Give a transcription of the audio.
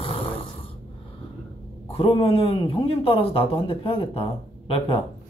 그러면은 형님 따라서 나도 한 대 펴야겠다. 랄프야.